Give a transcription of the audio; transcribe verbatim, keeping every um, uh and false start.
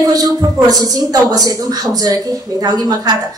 ꯑꯩꯈꯣꯏꯁꯨ food processing ꯇꯧꯕꯁꯦ ꯑꯗꯨꯝ ꯍꯧꯖꯔꯛꯈꯤ ꯃꯦꯗꯥꯝꯒꯤ ꯃꯈꯥꯗ।